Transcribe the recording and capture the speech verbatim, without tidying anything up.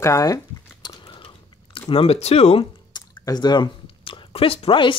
Okay. Number two is the crisp rice.